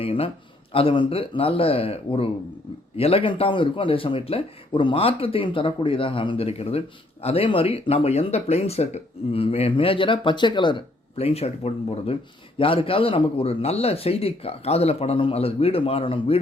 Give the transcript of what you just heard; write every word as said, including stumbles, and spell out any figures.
அது வந்து நல்ல ஒரு எலகண்ட்டாகவும் இருக்கும். அதே சமயத்தில் ஒரு மாற்றத்தையும் தரக்கூடியதாக அமைந்திருக்கிறது. அதே மாதிரி நம்ம எந்த பிளெயின் ஷர்ட், மே மேஜராக பச்சை colour plain shirt போட்டு போகிறது, யாருக்காவது நமக்கு ஒரு நல்ல செய்தி கா காதில் படணும் அல்லது வீடு மாறணும், வீடு.